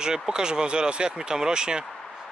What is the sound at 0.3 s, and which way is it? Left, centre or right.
Speech, centre.